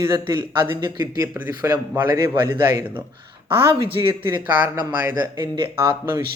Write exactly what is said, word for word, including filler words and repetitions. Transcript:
ജീവിതത്തിൽ അതിന് കിട്ടിയ പ്രതിഫലം വളരെ വലുതായിരുന്നു. ആ വിജയത്തിന് കാരണമായത് എന്റെ ആത്മവിശ്വാസം.